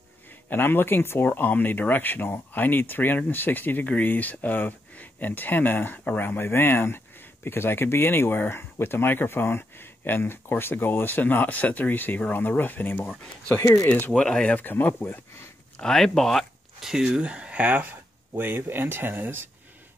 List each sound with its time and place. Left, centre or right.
0.5 s speech: left
14.1 s speech: centre
14.5 s speech: left
15.8 s speech: centre
16.8 s speech: centre
18.3 s speech: right